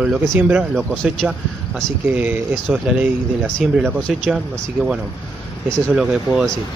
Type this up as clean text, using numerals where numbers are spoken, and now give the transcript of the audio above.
Lo que siembra, lo cosecha, así que eso es la ley de la siembra y la cosecha, así que bueno, es eso lo que puedo decir.